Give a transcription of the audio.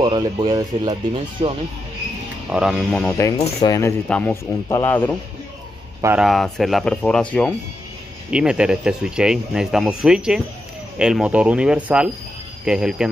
Ahora les voy a decir las dimensiones. Ahora mismo no tengo, entonces necesitamos un taladro para hacer la perforación y meter este switch ahí. Necesitamos switch, el motor universal, que es el que